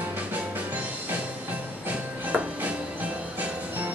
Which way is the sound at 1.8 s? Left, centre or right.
Right.